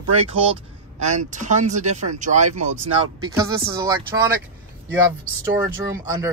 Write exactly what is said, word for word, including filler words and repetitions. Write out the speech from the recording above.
Brake hold, and tons of different drive modes. Now, because this is electronic, you have storage room under.